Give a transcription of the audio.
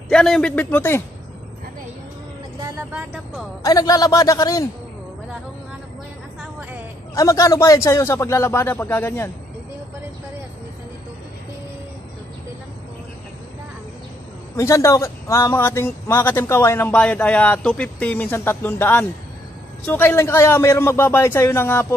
Te, ano yung bitbit mo, te? Ano, yung naglalabada po. Ay, naglalabada ka rin. Oo, wala akong hanap buhay ang asawa eh. Ay, magkano bayad sa'yo sa paglalabada pagka ganyan? Hindi ko pa rin parehas. Minsan ito 250, 250 lang po, 300, ganyan po. Minsan daw, mga katim kawain, ang bayad ay 250, minsan 300. So, kailan kaya mayroong magbabayad sa'yo ng